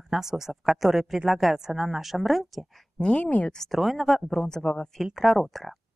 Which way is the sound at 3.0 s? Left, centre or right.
Left.